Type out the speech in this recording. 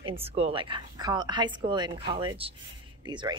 In school, like high school and college, these right.